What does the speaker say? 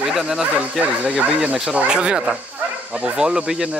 Ήταν ένας Δαλικέρης, ρε, και πήγαινε, ξέρω εγώ. Πιο δυνατά. Από Βόλο πήγαινε.